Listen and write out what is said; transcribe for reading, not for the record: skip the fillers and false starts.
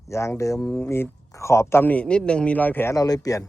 ยางเดิมมีขอบตำหนินิดนึงมีรอยแผลเราเลยเปลี่ยน